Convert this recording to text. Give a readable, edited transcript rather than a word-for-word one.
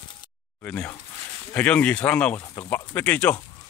있네요. 백영기 자작나무 몇 개 있죠?